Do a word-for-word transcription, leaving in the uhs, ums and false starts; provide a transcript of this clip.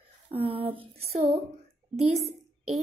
Uh, so this